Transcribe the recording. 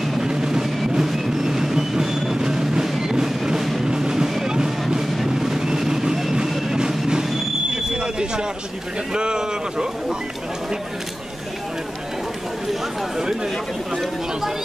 Qui fait la décharge? Le major.